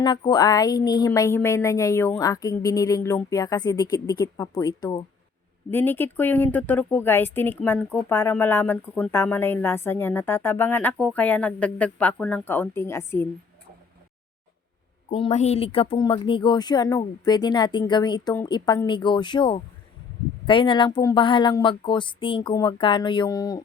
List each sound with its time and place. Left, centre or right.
0.0 s a woman's voice: centre
15.1 s a woman's voice: left